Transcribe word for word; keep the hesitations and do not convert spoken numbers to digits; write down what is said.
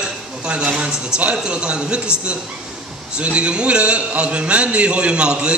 האט איינער אליינס די צווייטע, האט איינער די מיטלסטע. זאגט די גמרא אז ממנו היה מדליק.